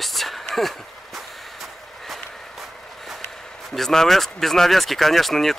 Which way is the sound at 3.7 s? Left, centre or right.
Centre.